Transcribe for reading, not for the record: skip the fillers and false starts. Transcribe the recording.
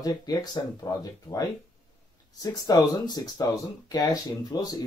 Project X and Project Y, 6,000, 6,000 cash inflows.